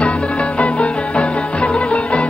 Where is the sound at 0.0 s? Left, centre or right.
Left.